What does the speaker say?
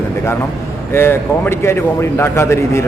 കാരണം കോമഡിക്കായിട്ട് കോമഡി ഉണ്ടാക്കാത്ത രീതിയിൽ.